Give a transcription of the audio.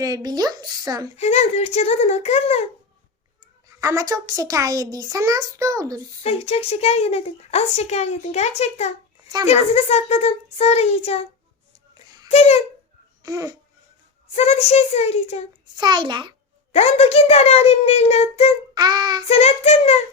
Biliyor musun? Hemen hırçaladın akıllı. Ama çok şeker yediysen hasta olursun. Hayır, çok şeker yemedin. Az şeker yedin gerçekten. Tamam. Birazını sakladın. Sonra yiyeceğim. Telin. Sana bir şey söyleyeceğim. Söyle. Ben bugün de anneannenin elini öptün. Aa, Sen öptün mü?